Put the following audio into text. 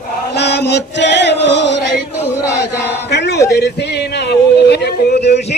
కాలమొచ్చేవో రైతు రాజా. కళ్ళు తెరిసినావు.